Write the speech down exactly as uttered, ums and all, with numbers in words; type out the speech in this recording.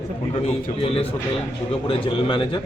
আমি Peerless hotel দুর্গাপুরের general manager.